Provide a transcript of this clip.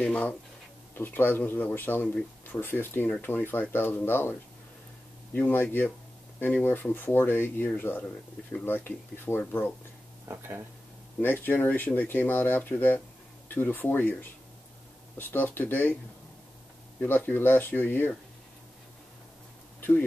Came out, those plasmas that were selling for $15,000 or $25,000, you might get anywhere from 4 to 8 years out of it, if you're lucky, before it broke. Okay. Next generation that came out after that, 2 to 4 years. The stuff today, you're lucky it lasts you a year. 2 years.